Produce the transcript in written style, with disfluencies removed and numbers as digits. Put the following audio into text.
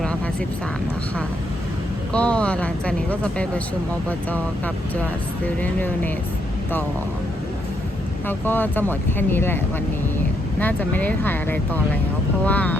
ฬาพัฒน์13นะคะ ก็หลังจากนี้ก็จะไปประชุมอบจกับจุฬา Student Wellness ต่อ แล้วก็จะหมดแค่นี้แหละวันนี้ น่าจะไม่ได้ถ่ายอะไรต่อแล้ว เพราะว่า